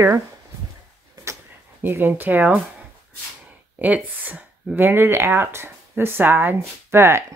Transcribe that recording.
Here, you can tell it's vented out the side, but